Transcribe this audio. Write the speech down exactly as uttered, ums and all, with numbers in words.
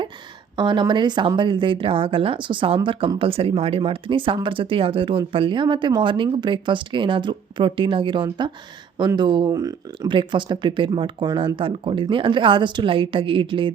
ನಮ್ಮನೇಲಿ ಸಾಂಬಾರು ಇಲ್ಲದೇ ಇದ್ದರೆ ಆಗಲ್ಲ. ಸೊ ಸಾಂಬಾರು ಕಂಪಲ್ಸರಿ ಮಾಡೇ ಮಾಡ್ತೀನಿ. ಸಾಂಬಾರು ಜೊತೆ ಯಾವುದಾದ್ರು ಒಂದು ಪಲ್ಯ ಮತ್ತು ಮಾರ್ನಿಂಗ್ ಬ್ರೇಕ್ಫಾಸ್ಟ್ಗೆ ಏನಾದರೂ ಪ್ರೋಟೀನ್ ಆಗಿರೋವಂಥ ಒಂದು ಬ್ರೇಕ್ಫಾಸ್ಟ್ನ ಪ್ರಿಪೇರ್ ಮಾಡ್ಕೊಳ್ಳೋಣ ಅಂತ ಅಂದ್ಕೊಂಡಿದ್ದೀನಿ. ಅಂದರೆ ಆದಷ್ಟು ಲೈಟಾಗಿ ಇಡ್ಲಿ.